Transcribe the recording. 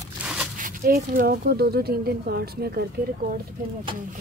एक व्लॉग को 2-2 3-3 पार्ट्स में करके रिकॉर्ड तो फिर मैं अपलोड।